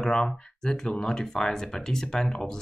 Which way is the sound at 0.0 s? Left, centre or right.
Centre.